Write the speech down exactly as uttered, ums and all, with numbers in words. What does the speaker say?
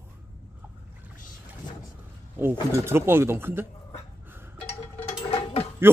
오, 근데 드랍 방하기 너무 큰데? 야.